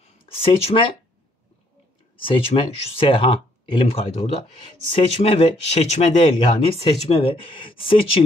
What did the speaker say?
Seçme, şu S ha, elim kaydı orada. Seçme ve seçme değil yani, seçme ve seçilme.